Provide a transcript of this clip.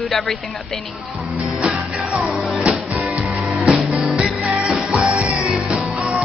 Everything that they need.